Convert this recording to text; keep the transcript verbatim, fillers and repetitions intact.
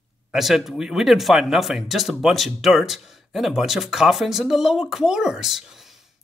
I said, we, we didn't find nothing, just a bunch of dirt and a bunch of coffins in the lower quarters.